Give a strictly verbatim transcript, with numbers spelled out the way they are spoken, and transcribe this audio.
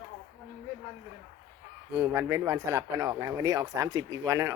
ออกวันเว้นวันไปเลยเนาะ อืมวันเว้นวันสลับกันออกไงวันนี้ออกสามสิบอีกวันนั้น